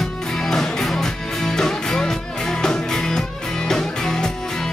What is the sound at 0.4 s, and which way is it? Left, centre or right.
Music, centre.